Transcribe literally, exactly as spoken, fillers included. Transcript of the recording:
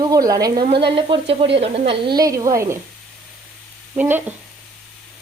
കൂടുതലാണ്. നമ്മൾ തന്നെ പൊടിച്ച പൊടി, അതുകൊണ്ട് നല്ല എരിവായിന്. പിന്നെ.